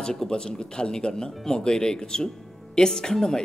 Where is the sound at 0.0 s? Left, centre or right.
Centre.